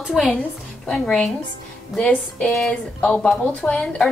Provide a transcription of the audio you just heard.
Twins, twin rings. This is Oh Bubble Twins, or